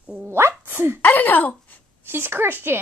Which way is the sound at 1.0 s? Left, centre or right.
Left.